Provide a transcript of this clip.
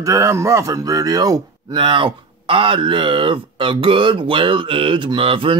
Damn muffin video. Now, I love a good well-aged muffin.